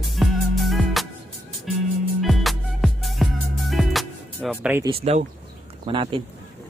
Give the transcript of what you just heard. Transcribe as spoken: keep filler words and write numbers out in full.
So, British daw. Tikman natin.